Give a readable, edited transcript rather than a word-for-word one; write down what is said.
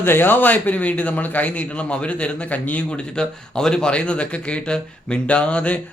ദയാവായ്പിന് വേണ്ടി നമ്മൾ കൈ നീട്ടണം. അവർ തരുന്ന കഞ്ഞിയും കുടിച്ചിട്ട് അവർ പറയുന്നതൊക്കെ കേട്ട് മിണ്ടാതെ.